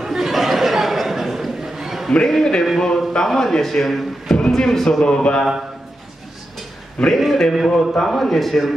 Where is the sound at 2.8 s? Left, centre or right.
Left.